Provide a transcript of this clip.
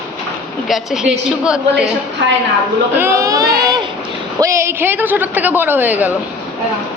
গেছে হিচু করতে। বলে এসব খায় না, ওগুলোকে গল্প দেয়। ওই এই খেয়েই তো ছোটোর থেকে বড় হয়ে গেল। হ্যাঁ।